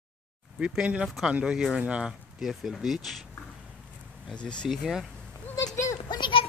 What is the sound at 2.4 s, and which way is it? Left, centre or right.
Speech, centre.